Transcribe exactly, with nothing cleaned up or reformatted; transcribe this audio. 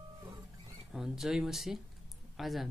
जय मसीह। आज।